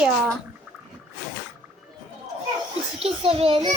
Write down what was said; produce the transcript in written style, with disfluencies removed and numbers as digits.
Ya. 2 seviyeli.